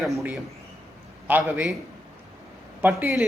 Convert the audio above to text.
முடியும். ஆகவே பட்டியலில்.